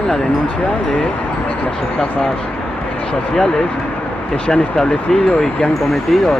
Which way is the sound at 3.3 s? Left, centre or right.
Centre.